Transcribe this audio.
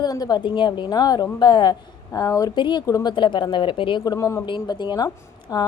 வந்து பார்த்திங்க அப்படின்னா ரொம்ப ஒரு பெரிய குடும்பத்தில் பிறந்தவர். பெரிய குடும்பம் அப்படின்னு பார்த்திங்கன்னா.